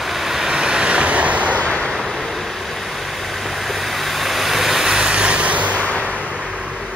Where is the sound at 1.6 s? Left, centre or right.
Left.